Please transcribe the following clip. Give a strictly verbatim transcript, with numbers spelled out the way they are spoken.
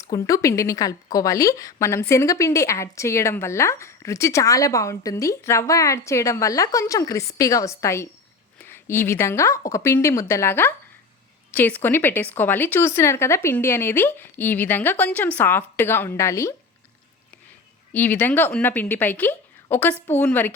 చేసుకుంటూ పిండిని కలుపుకోవాలి. మనం శనగపిండి యాడ్ చేయడం వల్ల రుచి చాలా బాగుంటుంది. రవ్వ యాడ్ చేయడం వల్ల కొంచెం క్రిస్పీగా వస్తాయి. ఈ విధంగా ఒక పిండి ముద్దలాగా చేసుకొని పెట్టేసుకోవాలి. చూస్తున్నారు కదా, పిండి అనేది ఈ విధంగా కొంచెం సాఫ్ట్గా ఉండాలి. ఈ విధంగా ఉన్న పిండిపైకి ఒక స్పూన్ వరకు.